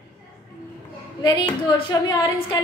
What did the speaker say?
Very good. Show me orange color.